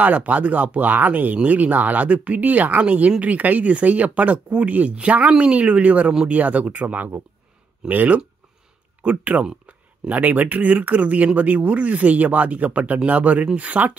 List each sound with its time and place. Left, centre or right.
0.0 s speech: right
9.2 s speech: right